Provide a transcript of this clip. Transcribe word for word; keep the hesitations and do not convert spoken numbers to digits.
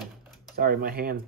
Sorry, my hand.